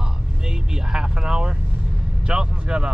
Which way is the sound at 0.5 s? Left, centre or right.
Centre.